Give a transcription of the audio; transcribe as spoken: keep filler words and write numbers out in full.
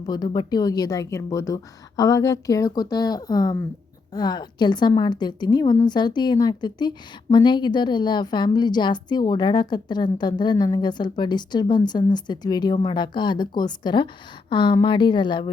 ಬಟ್ಟೆ ಒಗೆಯೋದಾಗಿರ್ಬೋದು, ಆವಾಗ ಕೇಳ್ಕೊತ ಕೆಲಸ ಮಾಡ್ತಿರ್ತೀನಿ. ಒಂದೊಂದು ಸರ್ತಿ ಏನಾಗ್ತೈತಿ, ಮನ್ಯಾಗಿದ್ದವರೆಲ್ಲ ಫ್ಯಾಮ್ಲಿ ಜಾಸ್ತಿ ಓಡಾಡಕತ್ರ ಅಂತಂದ್ರೆ ನನಗೆ ಸ್ವಲ್ಪ ಡಿಸ್ಟರ್ಬೆನ್ಸ್ ಅನ್ನಿಸ್ತೈತಿ ವೀಡಿಯೋ ಮಾಡೋಕೆ. ಅದಕ್ಕೋಸ್ಕರ ಮಾಡಿರಲ್ಲ.